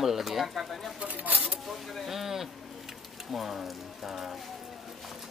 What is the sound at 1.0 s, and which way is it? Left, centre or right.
Speech, right.